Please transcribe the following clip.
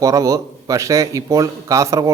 കുറവ്. പക്ഷേ ഇപ്പോൾ കാസർഗോഡ്.